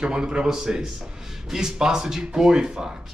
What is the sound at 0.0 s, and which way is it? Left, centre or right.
A man's voice, right.